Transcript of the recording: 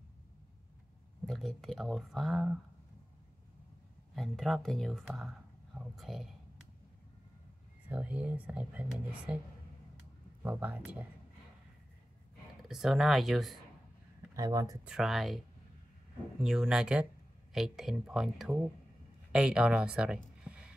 Delete the old file and drop the new file. Okay, so here's iPad mini 6 mobile chess. So now I want to try new Nougat 18.2 8, oh no, sorry.